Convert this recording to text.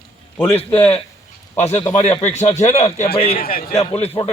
પોલીસને પાસે તમારી અપેક્ષા છે ને કે ભાઈ ત્યાં પોલીસ પ્રોટેક્શન.